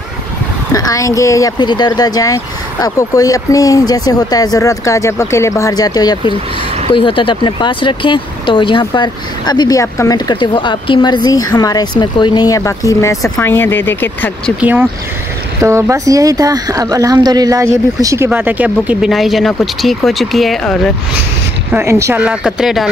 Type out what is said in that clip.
आएंगे या फिर इधर उधर जाएं, आपको कोई अपने जैसे होता है ज़रूरत का, जब अकेले बाहर जाते हो या फिर कोई होता है तो अपने पास रखें। तो यहाँ पर अभी भी आप कमेंट करते हो वो आपकी मर्ज़ी, हमारा इसमें कोई नहीं है। बाकी मैं सफाइयाँ दे दे के थक चुकी हूँ, तो बस यही था। अब अल्हम्दुलिल्लाह ये भी खुशी की बात है कि अब्बू की बिनाई जो ना कुछ ठीक हो चुकी है और इंशाल्लाह कतरे डाल।